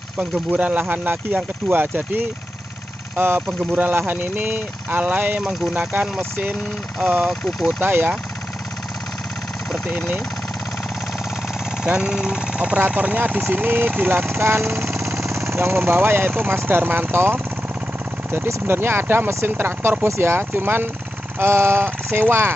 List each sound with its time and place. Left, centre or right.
0.2 s speech: right
5.4 s speech: centre
7.0 s speech: centre
7.8 s speech: right
11.8 s speech: centre; by 22.5 s right